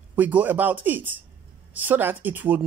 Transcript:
we go about it so that it would